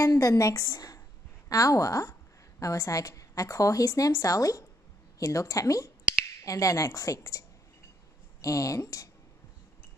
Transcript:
And the next hour, I was like, I call his name Sally. He looked at me, and then I clicked. And